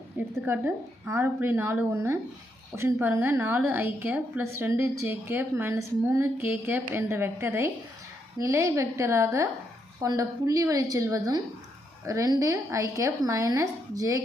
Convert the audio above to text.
எடுத்துக்காட்டு 6.41. கொஷின் பாருங்கள். 4 ஐ cap plus 2 j cap minus 3 K cap என்ற வெக்டரை நிலை வெக்டராக கொண்ட புள்ளி வழி செல்வதும் 2 ஐ cap minus J.